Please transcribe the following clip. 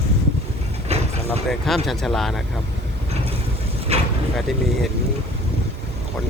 สำหรับเดินข้ามชานชาลานะครับ ก็ที่มีเห็น คน